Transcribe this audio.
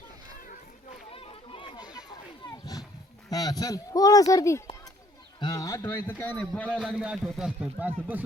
हा, चल. हो ना सर ती. हा, आठवायचं काय नाही, बोलायला लागले आठवत असतं असं बस.